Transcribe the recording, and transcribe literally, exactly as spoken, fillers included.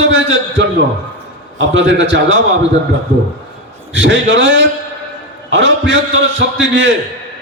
জন্য আপনাদের কাছে আগাম আবেদন রাখবো, সেই লড়াইয়ের আরো বৃহত্তর শক্তি নিয়ে।